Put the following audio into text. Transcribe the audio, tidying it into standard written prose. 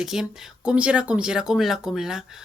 꼼지락꼼지락 꼬물락꼬물락.